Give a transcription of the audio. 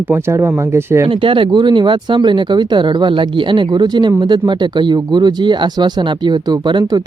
પહોંચાડવા માંગે છે. અને ત્યારે ગુરુની વાત સાંભળીને કવિતા રડવા લાગી અને ગુરુજીને મદદ માટે કહ્યું. ગુરુજીએ આશ્વાસન આપ્યું હતું, પરંતુ